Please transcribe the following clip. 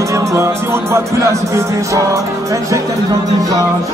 Si on ne voit plus la cité des morts, elle sait qu'il y a des gens qui parlent.